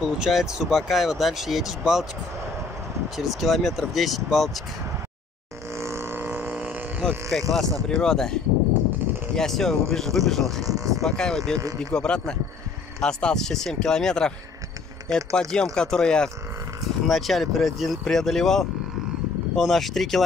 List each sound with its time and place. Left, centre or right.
0.0 s speech: centre
3.2 s speech: centre
5.8 s vehicle: right; by 6.8 s centre
7.2 s speech: centre
10.6 s speech: right
11.1 s speech: centre
17.1 s speech: centre